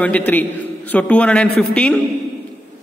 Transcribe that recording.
23. So 215.